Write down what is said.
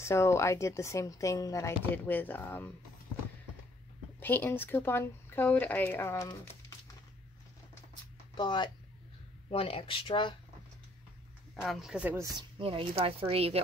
So I did the same thing that I did with Payton's coupon code. I bought one extra because it was, you know, you buy three, you get